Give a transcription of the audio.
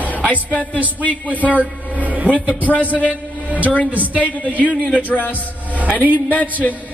I spent this week with her, with the president, during the State of the Union address, and he mentioned